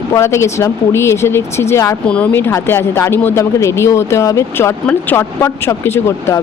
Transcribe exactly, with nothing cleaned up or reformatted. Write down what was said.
পড়াতে গেছিলাম, পড়িয়ে এসে দেখছি যে আর পনেরো মিনিট হাতে আছে, তারই মধ্যে আমাকে রেডিও হতে হবে, চট মানে চটপট সব কিছু করতে হবে।